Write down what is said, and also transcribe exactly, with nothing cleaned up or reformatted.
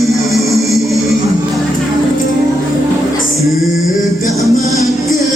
Sedap makan.